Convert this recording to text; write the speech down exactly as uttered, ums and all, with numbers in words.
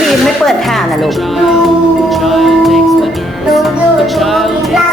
ฟิล์มไม่เปิดถ่านนะลูก Child, the child takes the nurse, the child.